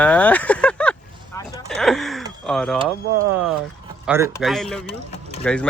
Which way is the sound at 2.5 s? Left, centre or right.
Centre.